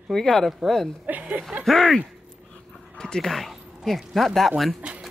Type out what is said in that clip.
We got a friend. Hey! Get the guy. Here, not that one.